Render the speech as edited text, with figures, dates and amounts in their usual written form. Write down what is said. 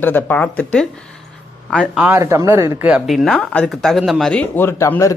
பார்த்துட்டு 6 டம்ளர் இருக்குது அப்படின்னா அதுக்கு தகுந்த மாதிரி ஒரு டம்ளருக்கு.